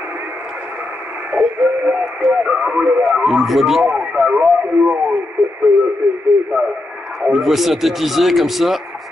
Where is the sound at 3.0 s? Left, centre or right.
Centre.